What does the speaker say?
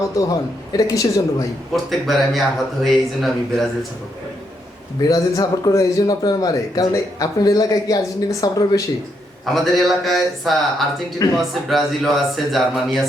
আহত হন, এটা কিসের জন্য ভাই? প্রত্যেকবার আমি আহত হই, এই জন্য আমি ব্রাজিল সাপোর্ট করি। ব্রাজিল সাপোর্ট করে এই জন্য আপনার মারে? কারণ আপনার এলাকায় কি আর্জেন্টিনা সাপোর্টার বেশি? আমাদের এলাকায় আর্জেন্টিনাও আছে, ব্রাজিলও আছে, জার্মানি আছে।